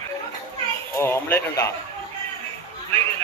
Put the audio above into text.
ഓ, omelette ഉണ്ടോ?